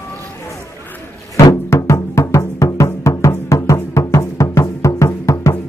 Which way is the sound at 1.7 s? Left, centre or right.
Left.